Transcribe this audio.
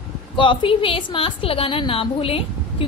Coffee face mask लगाना ना भूलें।